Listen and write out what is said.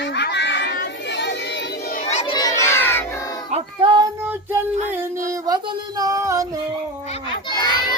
అక్కను చెల్లిని వదిలినాను.